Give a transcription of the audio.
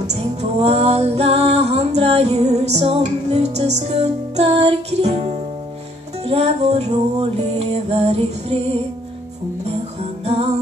Tänk på alla andra djur som ute skuttar kring. Räv och rå lever i fred, får människan.